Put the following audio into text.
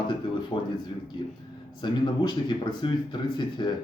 Телефонні дзвінки. Самі навушники працюють 30